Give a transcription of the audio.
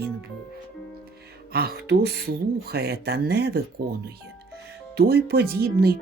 Він був. А хто слухає та не виконує, той подібний.